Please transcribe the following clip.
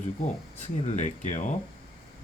주고 승인을 낼게요.